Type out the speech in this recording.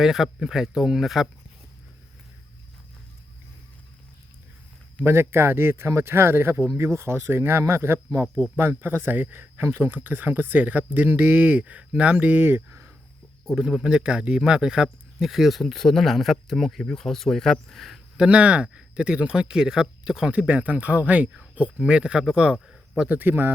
นะครับ เป็นไผ่ตรงนะครับ บรรยากาศดีธรรมชาติเลยครับผมวิวภูเขาสวยงามมากเลยครับเหมาะปลูกบ้านพักอาศัยทำสวนทำเกษตรครับ ดินดี น้ำดี อุดมสมบูรณ์บรรยากาศดีมากเลยครับ นี่คือโซนด้านหลังนะครับ จะมองเห็นวิวเขาสวยครับ ด้านหน้าจะติดตรงคอนกรีตนะครับเจ้าของที่แบ่งทางเข้าให้ 6 เมตรนะครับ แล้วก็วัดที่มา